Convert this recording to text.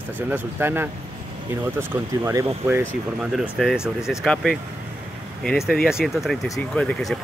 Estación La Sultana, y nosotros continuaremos pues informándole a ustedes sobre ese escape en este día 135 desde que se